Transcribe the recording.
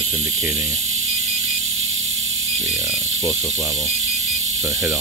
It's indicating the explosive level. So it hit a